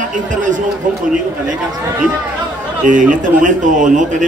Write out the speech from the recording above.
Intervención con Toñito Canecas aquí. En este momento no tenemos.